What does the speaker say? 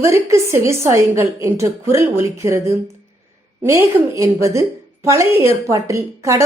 இவருக்கு செவிசாயுங்கள் என்ற குரல் ஒலிக்கிறது. மேகம் என்பது பழைய ஏற்பாட்டில்.